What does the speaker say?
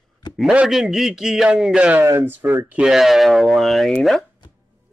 Morgan Geekie Young Guns for Carolina.